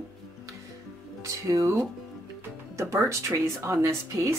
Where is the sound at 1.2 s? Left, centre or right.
Right.